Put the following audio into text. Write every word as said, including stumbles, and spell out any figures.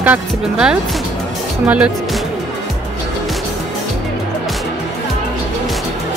Как тебе нравится самолетики?